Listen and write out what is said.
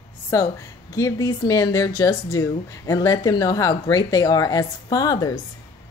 So give these men their just due and let them know how great they are as fathers.